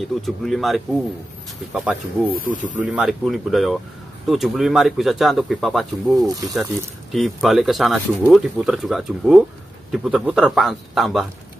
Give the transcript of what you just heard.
75.000 Big Papa Jumbo, 75.000 nih Bunda yo. 75.000 saja untuk Big Papa Jumbo. Bisa dibalik ke sana jumbo, diputar juga jumbo, diputar-putar tambah.